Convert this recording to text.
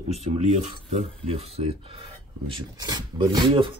Допустим, лев, да, лев стоит. Значит, барельеф.